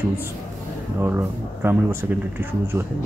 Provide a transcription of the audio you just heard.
और प्राइमरी और secondary tissues जो है।